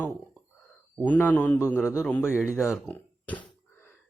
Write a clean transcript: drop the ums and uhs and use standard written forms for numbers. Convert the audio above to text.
உண்ணா நோன்புங்கிறது ரொம்ப எளிதாக இருக்கும்.